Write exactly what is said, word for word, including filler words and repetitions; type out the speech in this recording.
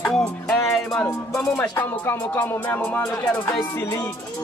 Uh, é, mano, vamos mais calmo, calmo, calmo mesmo, mano, quero ver se liga.